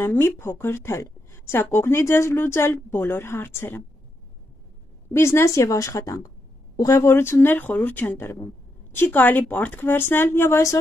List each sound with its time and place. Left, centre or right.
0.0 s speech: left
5.1 s speech: left